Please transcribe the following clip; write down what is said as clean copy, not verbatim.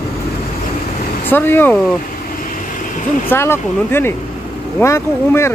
Sir, यो जुन चालक हुनुहुन्थ्यो नि, उहाँको उमेर?